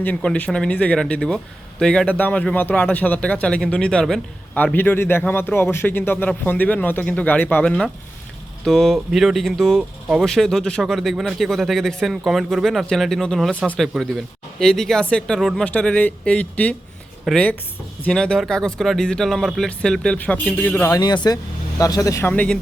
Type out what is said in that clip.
Engine condition আমি নিজে guarantee দিব। তো এই গাড়িটার দাম আসবে মাত্র 28,000 টাকা, চাইলে কিন্তু নিতে পারবেন। আর ভিডিওটি দেখা মাত্র অবশ্যই কিন্তু আপনারা ফোন দিবেন, নয়তো কিন্তু গাড়ি পাবেন না। তো ভিডিওটি কিন্তু অবশ্যই ধৈর্য সহকারে দেখবেন, আর কে কোথা থেকে দেখছেন কমেন্ট করবেন, আর চ্যানেলটি নতুন হলে সাবস্ক্রাইব করে দিবেন। এইদিকে আছে একটা রোডমাস্টারের 80 রেক্স, ঝিনাইদহের কাগজ করা, digital number plate, self টেলফ সব কিন্তু রানিং আছে। তার সাথে সামনে কিন্তু।